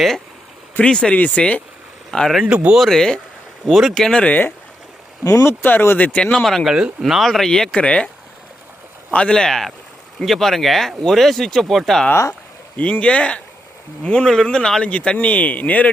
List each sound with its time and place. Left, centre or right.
0.8 s speech: centre
2.0 s speech: centre
2.4 s speech: centre
2.7 s speech: centre
4.2 s speech: left
6.3 s speech: centre
6.7 s speech: centre
7.0 s speech: centre
9.1 s speech: centre
12.7 s speech: left